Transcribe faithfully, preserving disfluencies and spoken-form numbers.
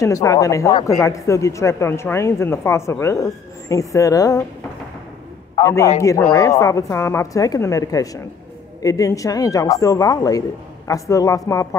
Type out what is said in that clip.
It's not going to help because I still get trapped on trains and the false arrest and set up and then get harassed all the time. I've taken the medication. It didn't change. I was still violated. I still lost my apartment.